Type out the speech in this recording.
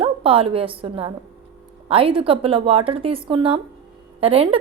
పాలు వేస్తున్నాను. 5 కప్పుల వాటర్ తీసుకున్నాం. 2